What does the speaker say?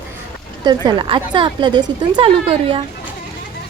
तर चला, आजचा आपला दिवस इथून चालू करूया.